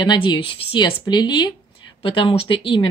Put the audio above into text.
Я надеюсь, все сплели, потому что именно